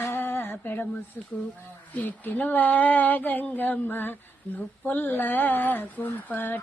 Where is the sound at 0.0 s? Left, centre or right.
Left.